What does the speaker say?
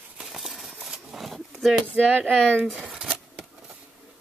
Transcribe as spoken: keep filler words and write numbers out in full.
There's that, and